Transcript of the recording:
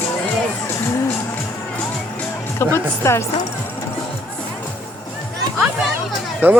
Kapat istersen. Tamam.